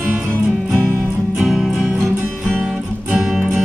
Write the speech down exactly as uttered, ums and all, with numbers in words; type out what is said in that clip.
(no speech)